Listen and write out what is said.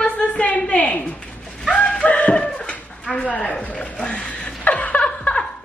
Was the same thing. I'm glad I was right though.